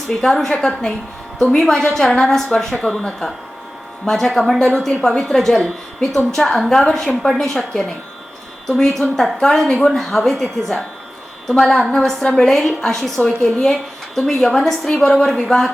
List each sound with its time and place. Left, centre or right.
0.2 s a woman's voice: centre